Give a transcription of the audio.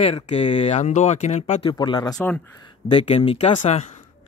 Que ando aquí en el patio por la razón de que en mi casa